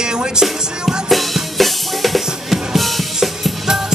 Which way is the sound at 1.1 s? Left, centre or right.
Centre.